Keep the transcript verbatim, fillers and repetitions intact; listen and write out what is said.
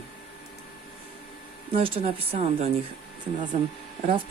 No, jeszcze napisałam do nich tym razem raz.